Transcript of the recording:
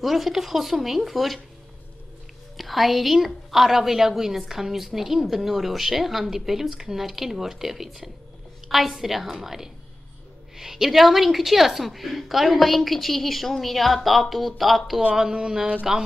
Որովհետև խոսում էինք, որ հայերին առավելագույնս, քան մյուսներին բնորոշ է հանդիպելուց քննարկել որտեղից են։ Այս սրա համար է։ Եվ դրա համար ինքը չի ասում, կարող է ինքը չի հիշում իր տատու, տատու անունը կամ